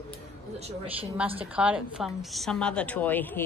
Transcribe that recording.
She must have caught it from some other toy.